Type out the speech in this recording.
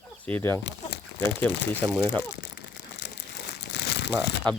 สีเหลือง เหลืองเข้ม สีเสมอครับ มาอัป